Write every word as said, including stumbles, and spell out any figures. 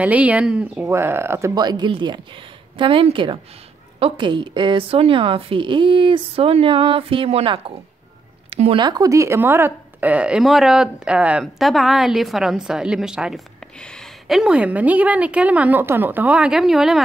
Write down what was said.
جماليا واطباء الجلد يعني. تمام كده، okay. آه، صنع في إيه؟ صنع في موناكو. موناكو دي امارة آه، امارة آه، تابعة لفرنسا اللي مش عارف. المهم نيجي بقى نتكلم عن نقطة نقطة، هو عجبني ولا ما.